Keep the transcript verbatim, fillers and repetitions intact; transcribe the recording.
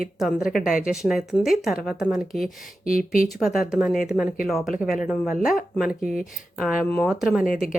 తొందరగా డైజెషన్ అవుతుంది. తర్వాత మనకి ఈ పీచు పదార్థం అనేది మనకి లోపలికి వెళ్ళడం వల్ల మనకి మూత్రం అనేది.